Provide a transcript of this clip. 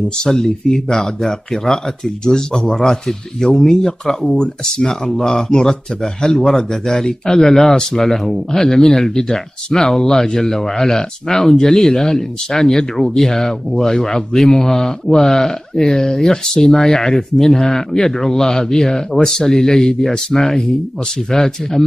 نصلي فيه بعد قراءة الجزء وهو راتب يومي يقرؤون أسماء الله مرتبة، هل ورد ذلك؟ هذا لا أصل له، هذا من البدع. أسماء الله جل وعلا أسماء جليلة، الإنسان يدعو بها ويعظمها ويحصي ما يعرف منها ويدعو الله بها ويتوسل إليه بأسمائه وصفاته.